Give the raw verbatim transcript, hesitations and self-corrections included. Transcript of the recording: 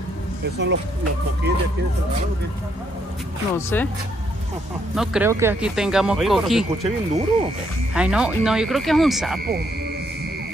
Esos son los, los coquíes de aquí de Salvador, ¿o qué? No sé. No creo que aquí tengamos coquí. Oye, pero se escucha bien duro. Ay, no, no, yo creo que es un sapo.